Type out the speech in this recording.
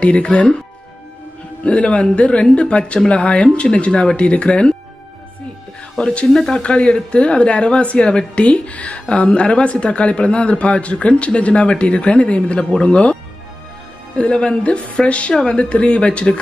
இருக்கிறேன். இதில் வந்து 2 பச்சை மிளகாயம் சின்ன சின்ன வெட்டி இருக்கிறேன். ஒரு சின்ன தக்காளி எடுத்து அதில் அரைவாசியை வெட்டி, அரைவாசி தக்காளி பழம் தான் அதில் பாவிச்சிருக்கேன். சின்ன சின்ன வெட்டி இருக்கிறேன். இதையும் இதில் போடுங்க. இதில் வந்து ஃப்ரெஷ்ஷாக வந்து திருவி வச்சிருக்கிறேன்.